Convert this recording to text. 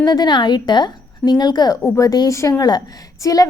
ന്നതിനായിട്ട് നിങ്ങൾക്ക് ഉപദേശങ്ങൾ ചില.